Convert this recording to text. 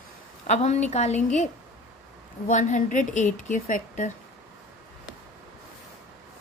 अब हम निकालेंगे 108 के फैक्टर।